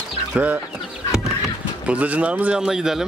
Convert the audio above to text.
Ve bıldırcınlarımızın yanına gidelim.